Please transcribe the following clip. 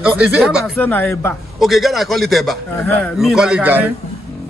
Oh, is it Eba? Ghana say na Eba. Okay, Ghana call it Eba. You call it garri.